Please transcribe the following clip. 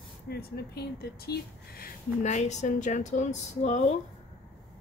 You're just going to paint the teeth nice and gentle and slow.